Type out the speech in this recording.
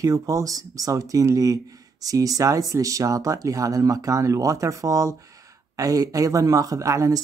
Pupils مصوتين ل seasides، للشاطئ، لهذا المكان ال waterfall. أيضا ماخذ أعلى.